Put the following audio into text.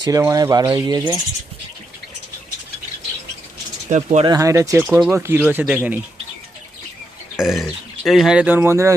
ছিল মনে হয় বার হয়ে গিয়েছে। তারপরের হাঁড়িটা চেক করবো কী রয়েছে দেখে নিই। এই হাঁড়িটা দেখুন বন্ধুরা।